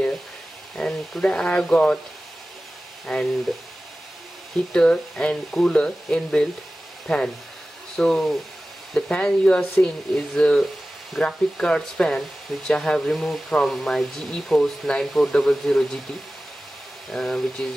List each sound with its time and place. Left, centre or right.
0.7 s speech: centre
3.1 s speech: centre
4.7 s speech: centre
13.1 s speech: centre
17.1 s speech: centre